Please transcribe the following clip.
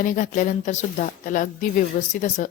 आणि घातल्यानंतर सुद्धा त्याला अगदी व्यवस्थित असं.